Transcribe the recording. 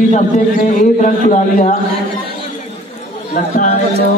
अभिषेक ने एक रन चुरा लिया। लगता है।